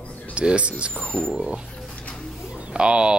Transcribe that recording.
This is cool. Oh.